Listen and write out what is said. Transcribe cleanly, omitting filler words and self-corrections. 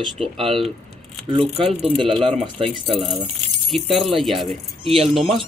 Esto al local donde la alarma está instalada, quitar la llave y al nomás.